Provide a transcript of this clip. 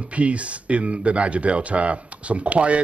Peace in the Niger Delta, some quiet.